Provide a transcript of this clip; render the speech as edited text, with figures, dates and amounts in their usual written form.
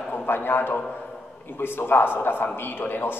Accompagnato in questo caso da San Vito, dai nostri.